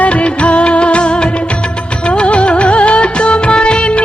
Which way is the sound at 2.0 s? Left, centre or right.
Left.